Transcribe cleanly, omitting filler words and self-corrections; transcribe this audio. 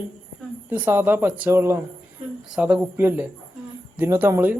ഇത് സാധാ പച്ചവെള്ളമാണ്, സാധാ കുപ്പിയല്ലേ. ഇതിനകത്ത് നമ്മൾ